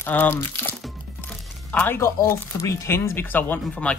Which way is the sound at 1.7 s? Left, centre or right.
Left.